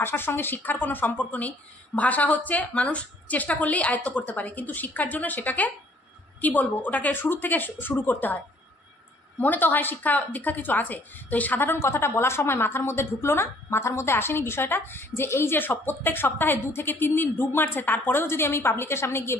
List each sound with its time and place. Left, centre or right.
0.0 s a woman's voice: left
9.4 s a woman's voice: left